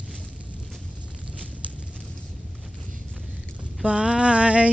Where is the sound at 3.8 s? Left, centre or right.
Right.